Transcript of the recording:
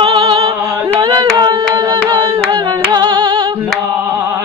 La la la la la la la la.